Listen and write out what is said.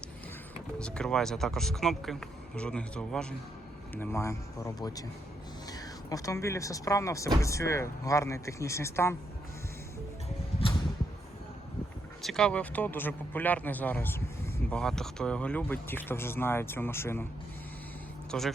Закривається також з кнопки, жодних зауважень немає по роботі. В автомобілі все справно, все працює, гарний технічний стан. Цікаве авто, дуже популярне зараз. Багато хто його любить, ті, хто вже знає цю машину. Тож,